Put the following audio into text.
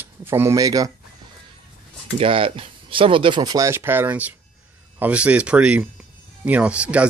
from Omega. Got several different flash patterns. Obviously, it's pretty, you know, got